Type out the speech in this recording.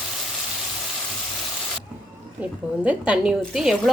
இப்போ வந்து தண்ணி ஊற்றி எவ்வளோ